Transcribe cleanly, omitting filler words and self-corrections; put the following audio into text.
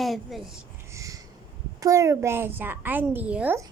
Level. Perbezaan dia.